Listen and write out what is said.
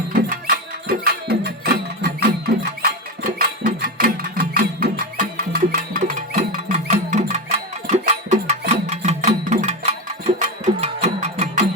(no speech)